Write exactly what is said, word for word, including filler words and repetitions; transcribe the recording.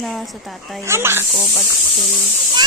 Na sa tatay ko, but still.